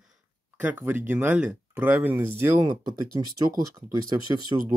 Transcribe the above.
Как в оригинале, правильно сделано, по таким стеклышкам, то есть вообще все здорово.